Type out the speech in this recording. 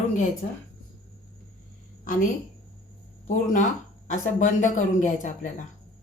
करून घ्यायचं आणि पूर्ण असं बंद करून घ्यायचं आपल्याला.